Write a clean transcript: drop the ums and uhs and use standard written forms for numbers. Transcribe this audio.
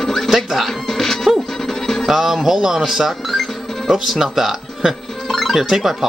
Take that! Woo! Hold on a sec. Oops, not that. Here, take my